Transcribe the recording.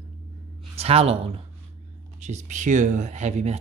Talon, which is pure heavy metal.